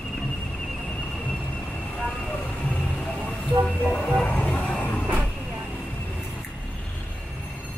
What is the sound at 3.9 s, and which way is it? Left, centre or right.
Vehicle, centre.